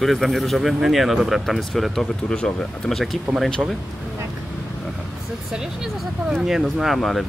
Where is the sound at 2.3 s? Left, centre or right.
Centre.